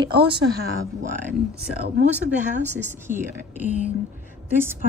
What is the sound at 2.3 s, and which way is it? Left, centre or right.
Speech, right.